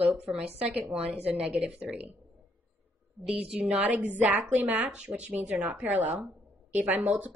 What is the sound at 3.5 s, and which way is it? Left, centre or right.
Speech, centre.